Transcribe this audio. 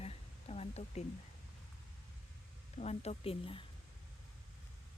ตะวันตกดิน ตะวันตกดินแล้ว